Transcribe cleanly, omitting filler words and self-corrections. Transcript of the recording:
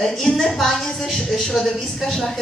Inne panie ze środowiska szlachetnego.